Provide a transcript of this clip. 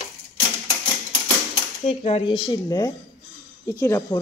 Tekrar yeşille iki rapor.